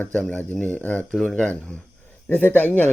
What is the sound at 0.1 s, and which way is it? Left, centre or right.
Speech, left.